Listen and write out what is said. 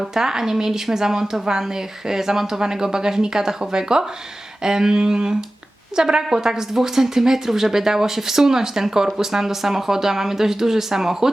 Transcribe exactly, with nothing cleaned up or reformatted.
Auta, a nie mieliśmy zamontowanych, e, zamontowanego bagażnika dachowego. Em, Zabrakło tak z dwóch centymetrów, żeby dało się wsunąć ten korpus nam do samochodu, a mamy dość duży samochód.